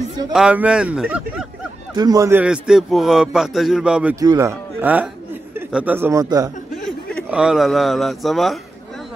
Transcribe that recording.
Amen. Tout le monde est resté pour partager le barbecue là. Hein? Tata Samantha. Oh là là là, ça va?